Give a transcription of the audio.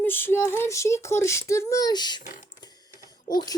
Ya her şeyi karıştırmış. O.